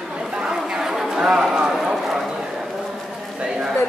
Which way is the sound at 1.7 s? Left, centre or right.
Centre.